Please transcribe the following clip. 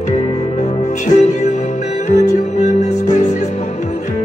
Can you imagine when this race is won?